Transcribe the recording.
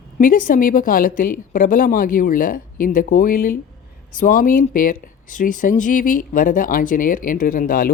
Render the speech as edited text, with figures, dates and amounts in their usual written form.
மிக சமீப காலத்தில் பிரபலமாகியுள்ள இந்த கோயிலில் சுவாமியின் பெயர் ஸ்ரீ சஞ்சீவி வரத ஆஞ்சநேயர் என்றிருந்தாலும்.